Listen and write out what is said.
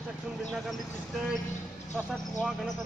Section Binnakandi State 66वां गणतंत्र।